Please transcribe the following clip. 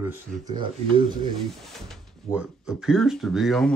Notice that that is a what appears to be almost